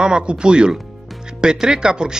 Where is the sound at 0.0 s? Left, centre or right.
Right.